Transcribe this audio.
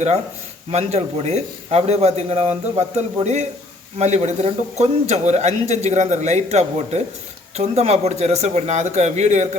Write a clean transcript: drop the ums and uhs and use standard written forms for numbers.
Gram மஞ்சள் பொடி, அப்படியே பார்த்தீங்கன்னா வந்து வத்தல் பொடி, மல்லிப்பொடி, இது ரெண்டும் கொஞ்சம் ஒரு 5-5 கிராம் லைட்டாக போட்டு சொந்தமாக பொடிச்ச ரசப்பொடி. நான் அதுக்கு வீடியோ.